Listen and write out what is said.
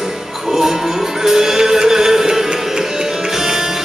こぼれ。